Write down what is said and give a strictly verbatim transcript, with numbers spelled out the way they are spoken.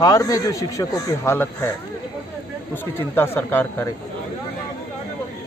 बिहार में जो शिक्षकों की हालत है उसकी चिंता सरकार करे।